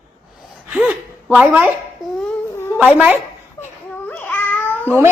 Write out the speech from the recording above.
ไหวไหม ไหวไหม หนูไม่เอา หนูไม่